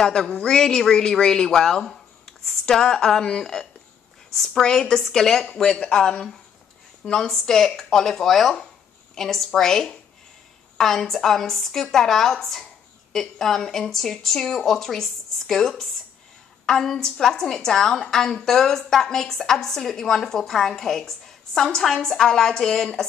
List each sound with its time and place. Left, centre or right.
0.0 s a woman's voice: centre